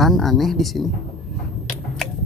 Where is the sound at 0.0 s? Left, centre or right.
Centre.